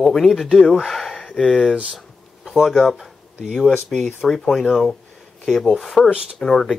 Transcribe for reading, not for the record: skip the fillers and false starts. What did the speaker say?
What we need to do is plug up the USB 3.0 cable first in order to